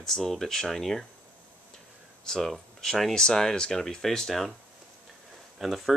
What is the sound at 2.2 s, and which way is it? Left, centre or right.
Speech, centre.